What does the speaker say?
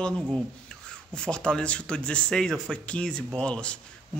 no gol. O Fortaleza chutou 16 ou foi 15 bolas. O